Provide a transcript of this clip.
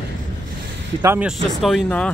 I tam jeszcze stoi na